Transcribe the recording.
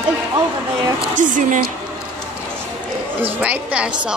It's over there. Just zoom in. It's right there, so.